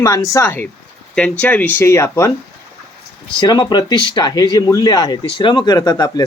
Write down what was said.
माणसं आहेत त्यांच्याविषयी आपण श्रमप्रतिष्ठा हे जे मूल्य आहे ते श्रम करतात आपल्या.